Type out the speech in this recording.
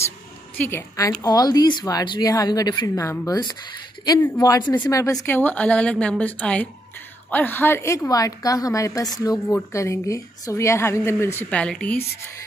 ठीक है, and all these wards we are having a different members. In wards में से हमारे पास क्या हुआ, अलग अलग मेंबर्स आए और हर एक वार्ड का हमारे पास लोग वोट करेंगे। So we are having the municipalities.